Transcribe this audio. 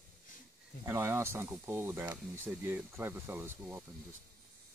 And I asked Uncle Paul about it, and he said, yeah, clever fellas will often just